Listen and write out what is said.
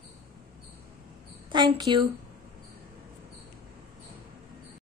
Thank you.